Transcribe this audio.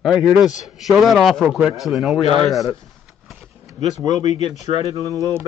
All right, here it is. Show that off real quick so they know we are at it. This will be getting shredded in a little bit.